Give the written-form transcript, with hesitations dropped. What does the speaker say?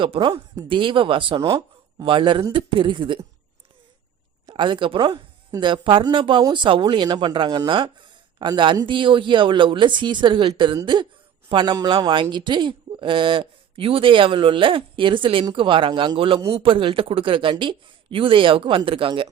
அப்புறம் தேவ வசனம் வளர்ந்து பெருகுது. அதுக்கப்புறம் இந்த பர்னபாவும் சவுலும் என்ன பண்ணுறாங்கன்னா, அந்த அந்தியோகியாவில் உள்ள சீசர்கள்ட்ட இருந்து பணம்லாம் வாங்கிட்டு யூதேயாவில் உள்ள எருசலேமுக்கு வராங்க. அங்கே உள்ள மூப்பர்கள்ட்ட கொடுக்குறக்காண்டி யூதேயாவுக்கு வந்திருக்காங்க.